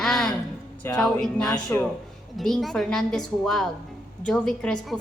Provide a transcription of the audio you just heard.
Ann, Chao Ignacio, Ding Fernandez Huwag, Jovi Crespo.